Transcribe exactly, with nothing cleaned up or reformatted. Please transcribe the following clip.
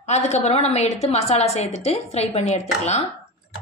அதுக்கப்புறமா நம்ம எடுத்து மசாலா சேர்த்துட்டு ஃப்ரை பண்ணி எடுத்துக்கலாம்.